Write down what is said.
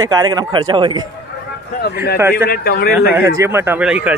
कार्यक्रम खर्चा हो गया। अब ना जेब में टमरे लगी। जेब में टमरे लगी खर्चा।